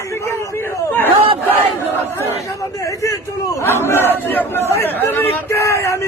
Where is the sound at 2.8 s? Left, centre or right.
Left.